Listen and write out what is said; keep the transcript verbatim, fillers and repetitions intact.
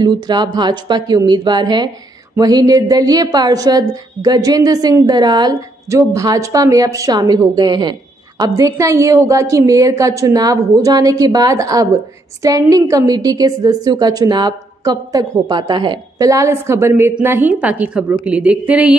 लूथरा भाजपा की उम्मीदवार है। वहीं निर्दलीय पार्षद गजेंद्र सिंह दराल जो भाजपा में अब शामिल हो गए हैं। अब देखना ये होगा कि मेयर का चुनाव हो जाने के बाद अब स्टैंडिंग कमेटी के सदस्यों का चुनाव कब तक हो पाता है। फिलहाल इस खबर में इतना ही। बाकी खबरों के लिए देखते रहिए।